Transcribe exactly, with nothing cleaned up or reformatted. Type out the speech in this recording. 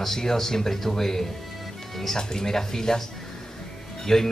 Siempre estuve en esas primeras filas y hoy.